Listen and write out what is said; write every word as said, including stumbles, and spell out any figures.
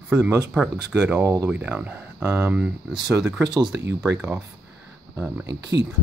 For the most part, looks good all the way down. Um, so the crystals that you break off, um, and keep